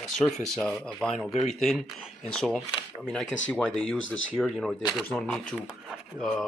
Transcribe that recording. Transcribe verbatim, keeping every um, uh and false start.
surface uh, vinyl, very thin. And so, I mean, I can see why they use this here. You know, there's no need to uh,